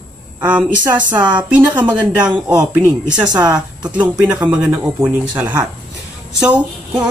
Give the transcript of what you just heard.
Isa sa pinakamagandang opening, isa sa tatlong pinakamagandang opening sa lahat. So, kung